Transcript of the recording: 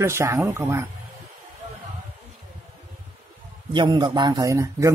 Là sáng luôn các bạn. Dòng các bạn thấy này, gần.